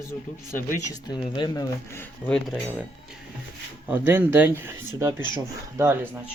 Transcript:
Тут все вичистили, вимили, видраїли. Один день сюди пішов. Далі, значить.